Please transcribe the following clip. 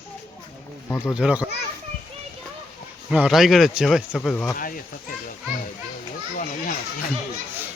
હા, તો જરાક ના ટાઈગર જ છે ભાઈ, સફેદ વાઘ. સફેદ.